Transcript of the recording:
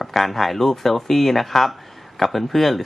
กับการถ่ายรูปเซลฟี่นะครับ กับเพื่อนๆหรือ